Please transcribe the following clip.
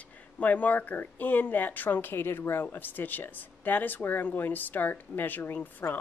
my marker in that truncated row of stitches. That is where I'm going to start measuring from.